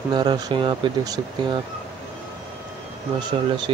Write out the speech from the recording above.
इतना रश है यहाँ पे, देख सकते हैं आप माशाअल्लाह से।